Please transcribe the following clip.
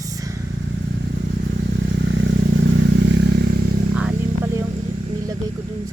Anim pala yung nilagay ko dun.